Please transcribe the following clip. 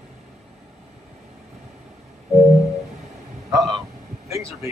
Uh-oh. Things are being